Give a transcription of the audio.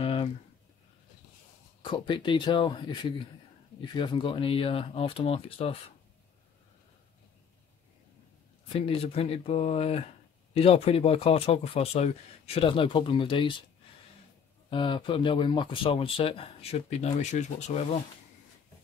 Cockpit detail if you haven't got any aftermarket stuff. I think these are printed by Cartographer, so should have no problem with these. Put them there with Microsol and set, should be no issues whatsoever.